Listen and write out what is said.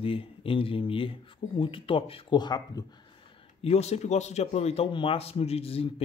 NVMe, ficou muito top, ficou rápido. E eu sempre gosto de aproveitar o máximo de desempenho.